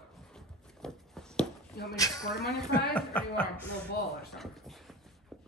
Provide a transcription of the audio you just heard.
You want me to squirt them on your fries, or do you want a little bowl or something?